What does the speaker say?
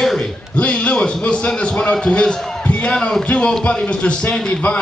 Jerry Lee Lewis. We'll send this one out to his piano duo buddy, Mr. Sandy Vine.